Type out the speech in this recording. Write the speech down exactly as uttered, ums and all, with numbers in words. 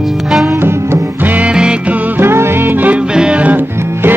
Penny Lane, you better.